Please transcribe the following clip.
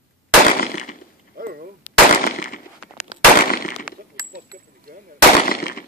I don't know. Something was fucked up in the gun.